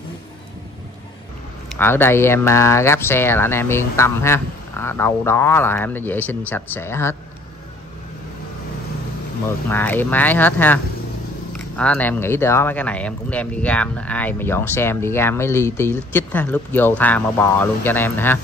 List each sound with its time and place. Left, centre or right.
1.8 s speech: centre
9.7 s speech: centre